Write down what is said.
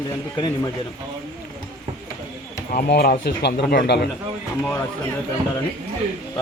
ఇక్కడే నిమజ్జనం. అమ్మవారి ఆశీస్సులు అందరిపై ఉండాలి. అమ్మవారి ఆశీస్సులు అందరిపై ఉండాలని.